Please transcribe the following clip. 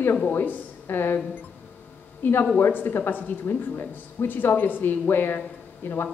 Clear voice, in other words, the capacity to influence, which is obviously where, you know,